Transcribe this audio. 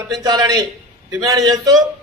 కల్పించాలని డిమాండ్ చేస్తూ.